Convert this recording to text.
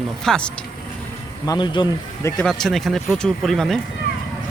First মানুষজন দেখতে পাচ্ছেন এখানে প্রচুর পরিমাণে।